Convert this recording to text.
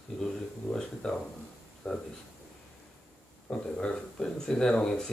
Cirúrgico do hospital, não é? Apesar disso. Pronto, agora depois fizeram.